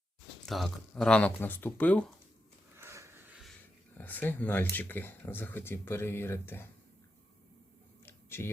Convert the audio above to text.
Так, ранок наступив. Сигнальчики захотів перевірити. Чи є.